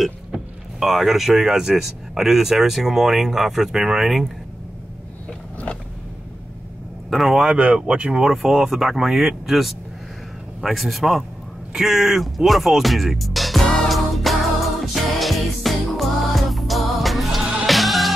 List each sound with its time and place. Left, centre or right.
0.7 s speech: centre
7.1 s speech: centre
7.7 s speech: right
8.3 s speech: centre
13.8 s music: centre